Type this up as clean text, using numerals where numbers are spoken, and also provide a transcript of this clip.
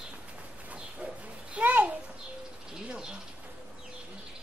Nee.